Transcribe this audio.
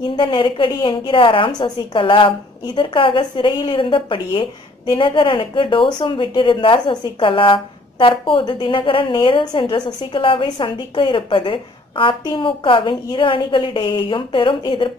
இந்த நெருக்கடி என்கிறாராம் சசிகலா. இதற்காக சிறையில் இருந்தபடியே தினகரனுக்கு டோசும் விட்டிருந்தார் சசிகலா. தற்போது தினகரன் நேரில் சென்று சசிகலாவை சந்திக்க இருப்பது அதிமுகவின் இரு அணிகளிடையேயும் பெரும் எதிர்பார்ப்பை.